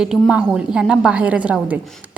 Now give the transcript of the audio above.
माहोल ह्यांना बाहेरच राहू दे.